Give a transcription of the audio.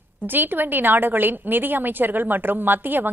G20 நாடுகளின் நிதியமைச்சர்கள் மற்றும் மத்திய